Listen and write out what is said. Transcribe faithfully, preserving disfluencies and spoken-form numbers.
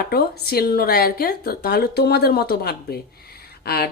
বাটো শিলনোড়ায় আর কি, তো তাহলে তোমাদের মতো বাটবে। আর।